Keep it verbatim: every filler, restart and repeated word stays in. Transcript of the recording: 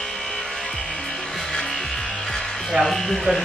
Ya, aku buka.